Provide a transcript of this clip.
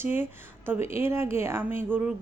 তবে এর আগে আমি গরুর।